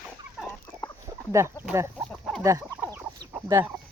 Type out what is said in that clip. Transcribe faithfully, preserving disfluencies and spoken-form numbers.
దా దా దా దా.